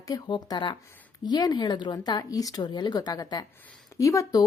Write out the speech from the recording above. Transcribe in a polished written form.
ಹೋಗ್ತಾರ, ಏನ್ ಹೇಳಿದ್ರು ಅಂತ ಈ ಸ್ಟೋರಿಯಲ್ಲಿ ಗೊತ್ತಾಗತ್ತೆ. ಇವತ್ತು.